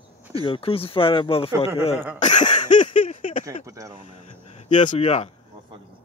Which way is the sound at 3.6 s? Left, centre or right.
Centre.